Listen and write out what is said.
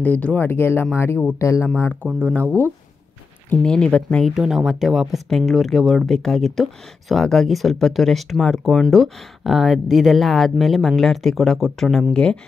ಬಂದಿದ್ದರು. ಅಡುಗೆ ಎಲ್ಲ ಮಾಡಿ ಊಟ ಎಲ್ಲ ಮಾಡಿಕೊಂಡು ನಾವು ಇನ್ನೇನು ಇವತ್ತು ನೈಟು ನಾವು ಮತ್ತೆ ವಾಪಸ್ ಬೆಂಗಳೂರಿಗೆ ಹೊರಡಬೇಕಾಗಿತ್ತು. ಸೊ ಹಾಗಾಗಿ ಸ್ವಲ್ಪ ಹೊತ್ತು ರೆಸ್ಟ್ ಮಾಡಿಕೊಂಡು ಇದೆಲ್ಲ ಆದಮೇಲೆ ಮಂಗಳಾರತಿ ಕೂಡ ಕೊಟ್ಟರು ನಮಗೆ.